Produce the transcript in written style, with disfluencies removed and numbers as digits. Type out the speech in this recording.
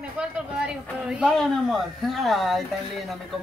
Me acuerdo varios, pero Vaya, mi amor. Ay, tan linda mi.